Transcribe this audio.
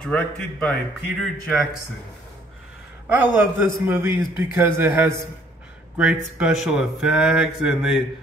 Directed by Peter Jackson. I love this movie because it has great special effects and they